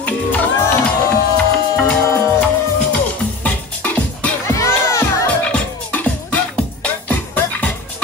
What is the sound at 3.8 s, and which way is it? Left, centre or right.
Music, left.